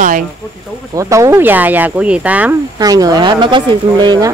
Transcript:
Rồi. Của Tú và của dì Tám, hai người hết mới có siêu trung liên á.